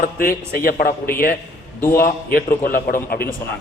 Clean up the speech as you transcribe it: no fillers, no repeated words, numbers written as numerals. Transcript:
செய்யப்படக்கூடிய துஆ ஏற்றுக்கொள்ளப்படும் அப்படின்னு சொன்னாங்க.